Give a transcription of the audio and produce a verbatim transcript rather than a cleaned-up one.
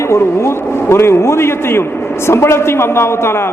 ஒரு ஊ ஒரு ஊதியத்தையும் சம்பளத்தையும் அல்லாஹ் தாலா.